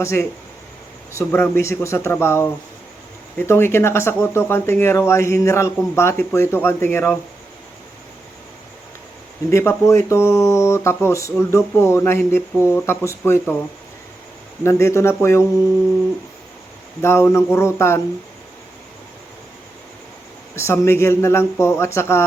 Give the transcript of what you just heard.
Kasi sobrang busy ko sa trabaho. Itong ikinakasa ko to, kantingero, ay General Combate po ito, kantingero. Hindi pa po ito tapos. Although po na hindi po tapos po ito, nandito na po yung dahon ng kurutan. San Miguel na lang po at saka